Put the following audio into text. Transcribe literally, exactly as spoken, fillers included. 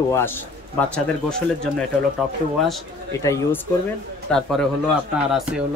Wash, বাচ্চাদের গোসলের জন্য এটা হলো top to wash, এটা ইউজ করবেন। তারপরে হলো আপনার আছে হলো।